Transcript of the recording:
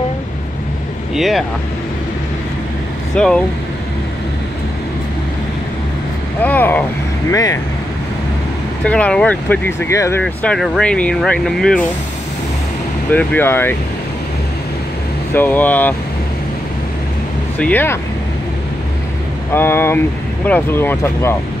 Yeah. So, oh man, took a lot of work to put these together. It started raining right in the middle, but it'll be all right. What else do we want to talk about?